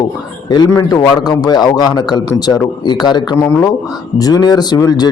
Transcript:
Helmet వాడకంపై అవగాహన కల్పించారు. ఈ కార్యక్రమంలో జూనియర్ సివిల్.